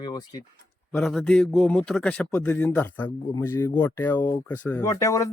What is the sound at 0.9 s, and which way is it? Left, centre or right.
A man's voice, centre.